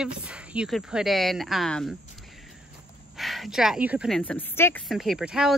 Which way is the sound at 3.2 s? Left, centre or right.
Centre.